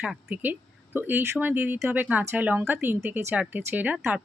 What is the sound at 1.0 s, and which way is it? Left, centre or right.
Speech, right.